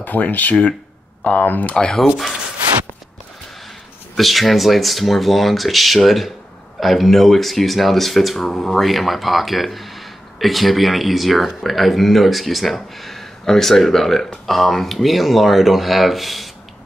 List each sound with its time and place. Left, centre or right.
0.0 s speech: left
1.7 s speech: left
4.2 s speech: centre